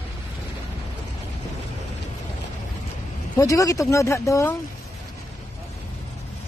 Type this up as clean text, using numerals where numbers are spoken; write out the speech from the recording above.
Wa juga gitugnaw dong.